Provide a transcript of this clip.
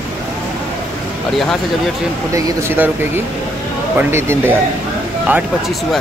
और यहाँ से जब ये ट्रेन खुलेगी तो सीधा रुकेगी पंडित दीनदयाल। 8:25 हुआ।